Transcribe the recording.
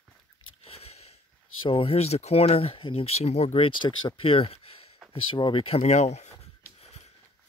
So here's the corner, and you can see more grade sticks up here. This will all be coming out.